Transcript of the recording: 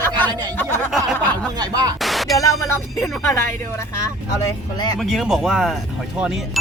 อะไรเนี่ยไอ้เหี้ยบ้าหรือเปล่ามึงไงบ้า เดี๋ยวเรามาลองกินมาอะไรดูนะคะ เอาเลยคนแรก เมื่อกี้ต้องบอกว่าหอยทอดนี่